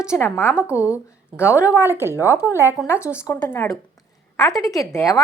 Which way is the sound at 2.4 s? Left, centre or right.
Right.